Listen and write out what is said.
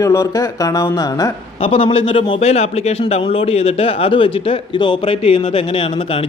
ഉള്ളവർക്ക് കാണാവുന്നതാണ്. അപ്പോൾ നമ്മൾ ഇന്നൊരു mobile application download ചെയ്തിട്ട് അത് വെച്ചിട്ട് ഇത് ഓപ്പറേറ്റ് ചെയ്യുന്നത് എങ്ങനെയാണെന്ന് കാണിച്ചു.